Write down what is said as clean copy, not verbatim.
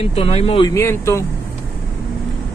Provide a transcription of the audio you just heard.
No hay movimiento.